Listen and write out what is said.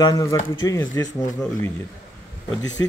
Данное заключение здесь можно увидеть. Вот действительно.